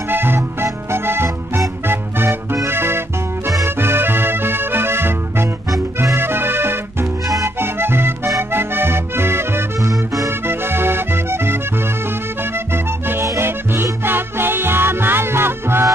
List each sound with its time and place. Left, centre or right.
0.1 s music: right
8.4 s accordion: right
9.8 s music: right
10.4 s music: right
12.7 s music: right